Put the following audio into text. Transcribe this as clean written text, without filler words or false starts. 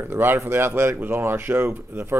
The writer for The Athletic, was on our show the first.